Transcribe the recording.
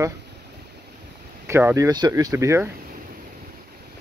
Car dealership used to be here.